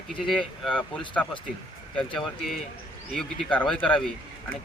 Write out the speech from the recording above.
बाकीचे जे police staff असतील त्यांच्यावरती योग्य ती कारवाई करावी आणि.